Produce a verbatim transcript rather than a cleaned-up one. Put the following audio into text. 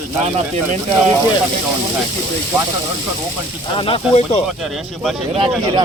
ના ના, પેમેન્ટ. પાસઠ, અડસઠ, ઓગણસિત્તેર, નાખવું હોય તો. પંચોતેર, એંસી, બાસી. રાખી.